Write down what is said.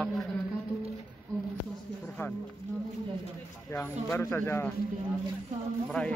Burhan yang baru saja meraih.